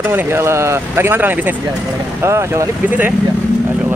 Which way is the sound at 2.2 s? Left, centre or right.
Right.